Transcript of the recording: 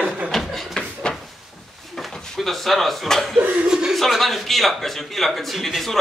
Kuidas sa ära sured nüüd? Sa oled ainult kiilakas ju, kiilakad sillid ei sure.